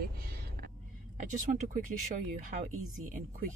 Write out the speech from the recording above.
I just want to quickly show you how easy and quick.